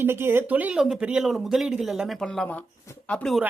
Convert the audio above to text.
இன்னைக்கு தொழிலில் வந்து பெரிய அளவில் முதலீடுகள் எல்லாமே பண்ணலாமா? அப்படி ஒரு